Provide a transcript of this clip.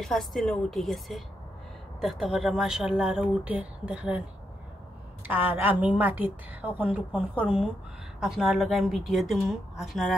5 দিনও উঠি গেছে, দেখতা পাররা মাশাআল্লাহ আরো উঠে, দেখরানি। আর আমি মাটিত অখন রোপণ করমু, আপনারার লগে আমি ভিডিও দিমু, আপনারা।